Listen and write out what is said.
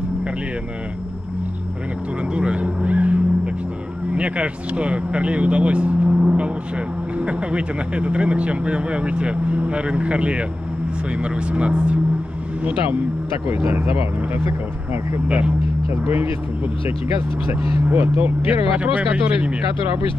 Харлея на рынок тур-эндуро. Так что мне кажется, что Харлею удалось получше выйти на этот рынок, чем BMW выйти на рынок Харлея своим R18. Ну, там такой, да, забавный мотоцикл. Да. Сейчас БМВисты будут всякие гадости писать. Вот, то первый вопрос, который обычно